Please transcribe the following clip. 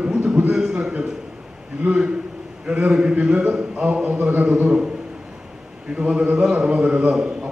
పూర్తి గుర్తు తెలిసినట్టు ఇల్లు గడియారం గిట్టి ఇల్లు అవతలకంత దూరం, ఇటు 100 గజాలు అటు 100 గజాలు.